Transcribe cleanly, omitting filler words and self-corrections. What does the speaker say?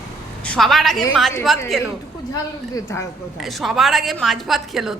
সবার আগে মাছ ভাত খেলো, এইটুকু ঝাল কোথায়? সবার আগে মাছ ভাত খেলো।